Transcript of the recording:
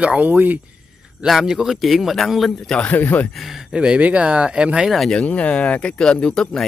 Rồi làm gì có cái chuyện mà đăng lên. Trời ơi, quý vị biết em thấy là những cái kênh YouTube này.